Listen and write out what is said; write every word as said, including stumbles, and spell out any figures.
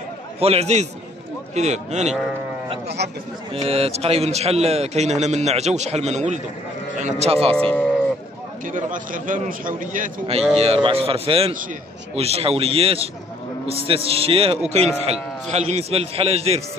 خو العزيز كي داير هاني؟ آه تقريبا شحال كاين هنا من نعجة وشحال من ولد؟ يعني التفاصيل. كاين أربعة خرفان وجوج حوليات و... اي أربعة خرفان وجوج حوليات وستة الشياه، وكاين فحل. فحل بالنسبة للفحل اش داير في؟